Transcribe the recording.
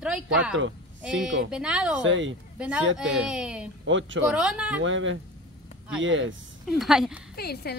Troika. 4, 5, venado, 6, venado, 7, 8, corona, 9, 10. Vaya.